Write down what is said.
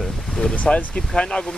So, das heißt, es gibt kein Argument.